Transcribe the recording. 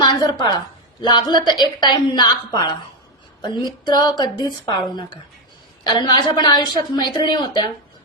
मांजर पाळा, लागलं तर एक टाइम नाक पाळा, पण मित्र कधीच पाळू नका. कारण माझ्या पण आयुष्यात मैत्रिणी होत्या.